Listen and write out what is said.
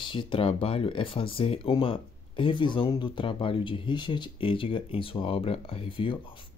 Este trabalho é fazer uma revisão do trabalho de Richard Edgar em sua obra A Review of